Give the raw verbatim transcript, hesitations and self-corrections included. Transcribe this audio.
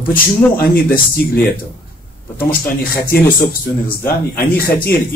Почему они достигли этого? Потому что они хотели собственных зданий, они хотели.